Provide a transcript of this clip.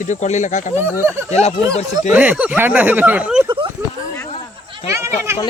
கொல்லையில காக்கட்டம் பூ எல்லா பூவும் பறிச்சுட்டு. ஏன்டா இது? கொல்லை.